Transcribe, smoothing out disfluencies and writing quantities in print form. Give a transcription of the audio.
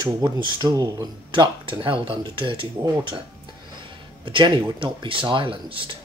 To a wooden stool and ducked and held under dirty water. But Jenny would not be silenced.